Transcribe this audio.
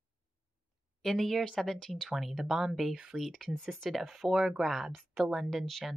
In the year 1720, the Bombay fleet consisted of 4 grabs, the London,